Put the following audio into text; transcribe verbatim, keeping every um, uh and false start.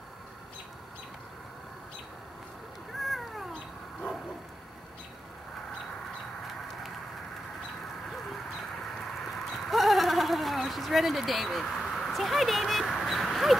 Good girl. Whoa, she's running to David. Say hi, David. Hi,